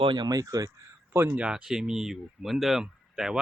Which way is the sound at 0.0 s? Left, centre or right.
Right.